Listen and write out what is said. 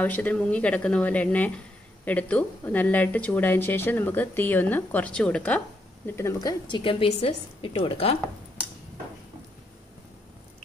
ആവശ്യത്തിന് മുങ്ങി കിടക്കുന്ന പോലെ എണ്ണ എടുത്തു. നല്ലതായിട്ട് ചൂടായതിന് ശേഷം നമുക്ക് തീ ഒന്ന് കുറച്ച് കൊടുക്കാം. എന്നിട്ട് നമുക്ക് ചിക്കൻ പീസസ് ഇട്ട് കൊടുക്കാം.